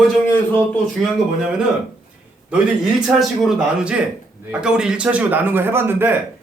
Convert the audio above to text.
정리에서 또 중요한 건 뭐냐면은 너희들 1차식으로 나누지? 네. 아까 우리 1차식으로 나눈 거 해봤는데.